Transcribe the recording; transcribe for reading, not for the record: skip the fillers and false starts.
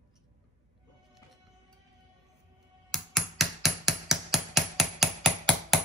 (no speech)